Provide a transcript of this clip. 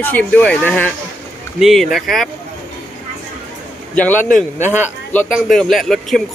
ชิมด้วยนะฮะ นี่นะครับ อย่างละหนึ่งนะฮะรสดั้งเดิมและรสเข้ม